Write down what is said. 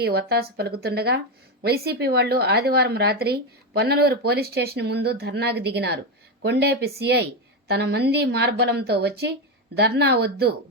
ఒత్తాసు పలుకుతుండగా YCP వాళ్లు ఆదివారం రాత్రి పొన్నలూరు పోలీస్ స్టేషన్ ముందు ధర్నాకు దిగినారు. కొండేపి సిఐ తన మంది మార్బలంతో వచ్చి ధర్నా వద్దు,